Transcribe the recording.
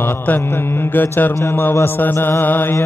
മാതംഗചർമ്മവസനായ.